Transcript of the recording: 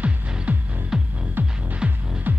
(no speech)